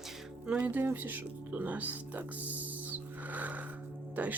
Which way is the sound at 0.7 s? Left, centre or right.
Right.